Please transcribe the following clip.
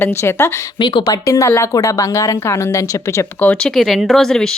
చేత మీకు పట్టిందల్లా కూడా బంగారం కానుందని చెప్పి చెప్పుకోవచ్చు. ఇక 2 రోజుల విషయం.